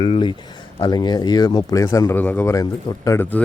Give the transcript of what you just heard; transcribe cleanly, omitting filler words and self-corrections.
പള്ളി അല്ലെങ്കിൽ ഈ മുപ്ലിയം സെൻറ്റർ എന്നൊക്കെ പറയുന്നത് തൊട്ടടുത്ത്.